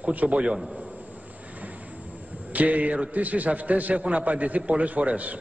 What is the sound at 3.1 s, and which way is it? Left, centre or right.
A man's voice, right.